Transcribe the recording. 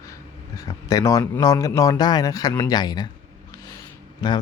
นะครับ แต่นอนได้นะ คันมันใหญ่นะ นะครับ